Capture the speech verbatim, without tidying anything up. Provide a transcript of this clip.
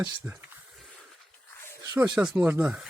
Бачите? Що зараз можна?